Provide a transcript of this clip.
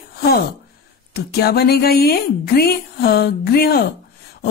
ह। तो क्या बनेगा ये? गृह, गृह।